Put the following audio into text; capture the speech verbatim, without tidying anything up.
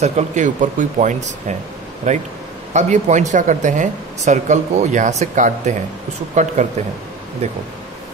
Circle के ऊपर कोई पॉइंट्स हैं, राइट। अब ये पॉइंट्स क्या करते हैं, सर्कल को यहाँ से काटते हैं, उसको कट करते हैं। देखो।